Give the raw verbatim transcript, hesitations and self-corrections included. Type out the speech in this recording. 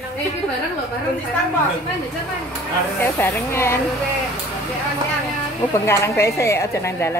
Eh, iki bareng lho, bareng bareng. Ayo barengan. Mau Bengkarang bae sik, aja nang dalan.